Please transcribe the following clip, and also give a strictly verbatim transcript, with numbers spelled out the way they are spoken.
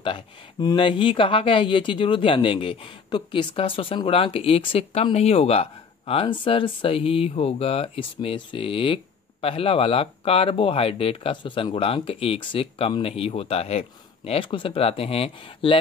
है। नहीं कहा गया है, ये चीज जरूर ध्यान देंगे। तो किसका श्वसन गुणांक एक से कम नहीं होगा? आंसर सही होगा इसमें से पहला वाला, कार्बोहाइड्रेट का श्वसन गुणांक एक से कम नहीं होता है। नेक्स्ट क्वेश्चन पर आते हैं।